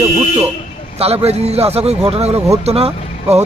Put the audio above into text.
ঘুরতো, তাহলে পরে এই জিনিসগুলো আশা করি ঘটনাগুলো ঘটতো না বা।